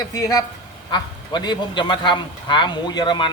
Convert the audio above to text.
FC ครับอ่ะวันนี้ผมจะมาทำขาหมูเยอรมัน